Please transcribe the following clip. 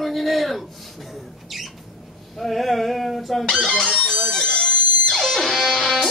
When you need 'em. Oh, yeah, that sounds good, John. I like it.